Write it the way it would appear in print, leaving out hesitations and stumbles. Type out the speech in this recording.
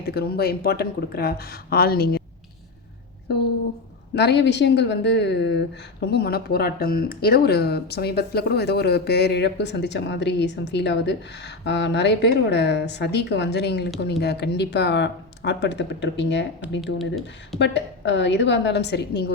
ரொம்ப இம்பார்ட்டன்ட் கொடுக்குற ஆள் நீங்கள். ஸோ நிறைய விஷயங்கள் வந்து ரொம்ப மன போராட்டம், ஏதோ ஒரு சமீபத்தில் கூட ஏதோ ஒரு பேரிழப்பு சந்தித்த மாதிரி சம் ஃபீல் ஆகுது. நிறைய பேரோட சதிக்கு வஞ்சனைங்களுக்கும் நீங்கள் கண்டிப்பாக ஆட்படுத்தப்பட்டிருப்பீங்க அப்படின்னு தோணுது. பட் எதுவாக இருந்தாலும் சரி, நீங்கள்.